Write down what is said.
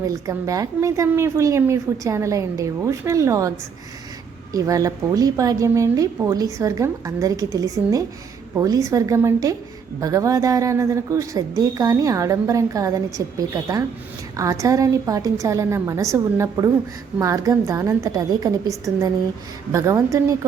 Welcome back me Tammi full yummy food channel and devotional vlogs. ఇవాళ పోలీ పాడ్యమే అండి. Police వర్గం అందరికీ తెలిసిందే. పోలీస్ వర్గం అంటే భగవదారాధనకు శ్రద్ధే కానీ ఆడంబరం కాదని చెప్పే కథ. ఆచారాన్ని పాటించాలన్న మనసు ఉన్నప్పుడు మార్గం దానంతట అదే కనిపిస్తుందని, భగవంతుణ్ణి.